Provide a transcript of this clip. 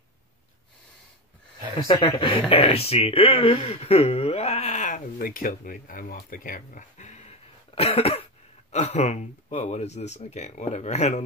Heresy. Heresy. They killed me. I'm off the camera. Whoa, what is this? Okay, whatever. I don't